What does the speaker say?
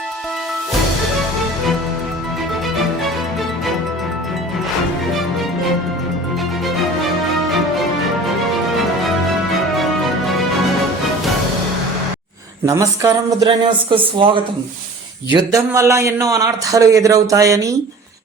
నమస్కారం, రుద్ర న్యూస్కు స్వాగతం. యుద్ధం వల్ల ఎన్నో అనర్థాలు ఎదురవుతాయని.